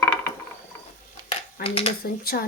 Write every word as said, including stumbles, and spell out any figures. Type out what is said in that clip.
आणि लसूण छान.